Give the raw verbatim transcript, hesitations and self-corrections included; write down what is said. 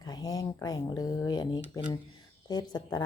ค่ะแห้งแกร่งเลย อันนี้เป็นเทพสัต